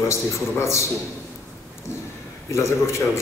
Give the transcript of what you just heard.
Własnej formacji. I dlatego chciałem